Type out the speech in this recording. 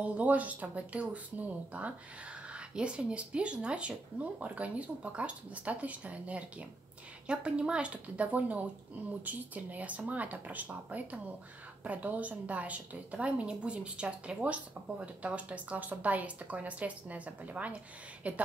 Ложе, чтобы ты уснул, да. Если не спишь, значит, ну, организму пока что достаточно энергии. Я понимаю, что это довольно мучительно, я сама это прошла, поэтому продолжим дальше. То есть давай мы не будем сейчас тревожиться по поводу того, что я сказала, что да, есть такое наследственное заболевание. Это